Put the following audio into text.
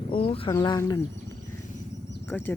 โอ้ข้างล่างนั่น ก็จะ